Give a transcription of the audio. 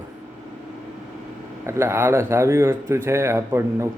એટલે આળસ આવી વસ્તુ છે, આપણને.